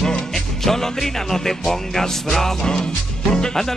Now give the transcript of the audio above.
Cholondrina, no te pongas brava. Ándale.